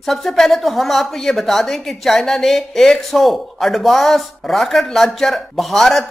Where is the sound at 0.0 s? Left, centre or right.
Centre.